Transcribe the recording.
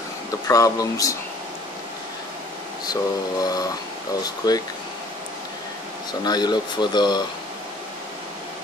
The problems. So that was quick. So now you look for the